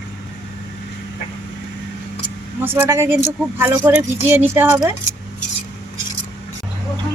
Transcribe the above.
মশলাটাকে কিন্তু খুব ভালো করে ভিজিয়ে নিতে হবে।